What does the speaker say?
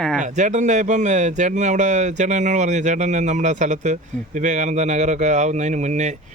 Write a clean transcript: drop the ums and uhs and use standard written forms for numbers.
ചേട്ടന്റെ ഇപ്പം ചേട്ടൻ അവിടെ, ചേട്ടൻ എന്നോട് പറഞ്ഞു, ചേട്ടൻ നമ്മുടെ സ്ഥലത്ത് വിവേകാനന്ദ നഗറൊക്കെ ആവുന്നതിന് മുന്നേ.